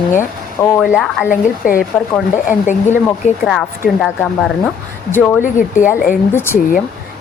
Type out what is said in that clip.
ഓല അല്ലെങ്കിൽ പേപ്പർ കൊണ്ട് എന്തെങ്കിലുമൊക്കെ ക്രാഫ്റ്റ് ഉണ്ടാക്കാൻ പറഞ്ഞു. ജോലി കിട്ടിയാൽ എന്ത് ചെയ്യും?